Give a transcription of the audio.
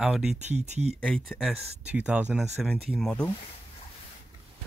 Audi TT 8S 2017 model.